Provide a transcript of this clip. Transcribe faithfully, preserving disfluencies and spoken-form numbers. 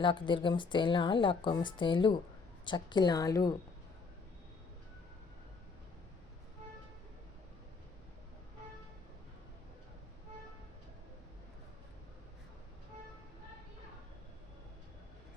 లాకు దీర్ఘమిస్తే లా, లాకు కొమ్మిస్తే లు, చక్కిలాలు.